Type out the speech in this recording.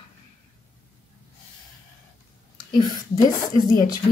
If this is the HB